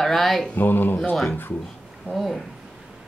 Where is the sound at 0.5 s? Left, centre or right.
Left.